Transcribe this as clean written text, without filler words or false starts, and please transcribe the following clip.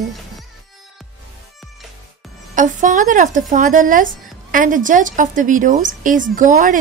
A father of the fatherless and a judge of the widows is God.